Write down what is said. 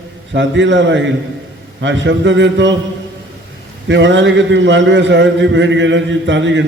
साथीला राहील हा शब्द देतो. ते म्हणाले की तुम्ही मांडवे साहेबांची भेट घेण्याची तारीख.